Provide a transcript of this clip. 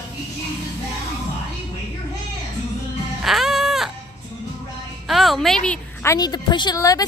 Ah! Oh, maybe I need to push it a little bit.